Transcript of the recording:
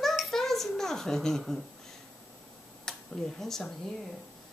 Not fast enough. We handsome hair.